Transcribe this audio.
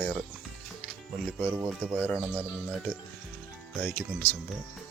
വള്ളിപ്പയർ പോലത്തെ പയറാണെന്നാലും നന്നായിട്ട് കായ്ക്കുന്നുണ്ട് സംഭവം.